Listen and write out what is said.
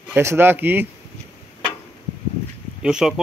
Essa daqui eu só